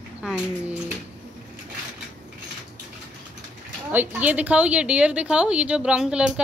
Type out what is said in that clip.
हाँ जी। और ये दिखाओ, ये डियर दिखाओ, ये जो ब्राउन कलर का।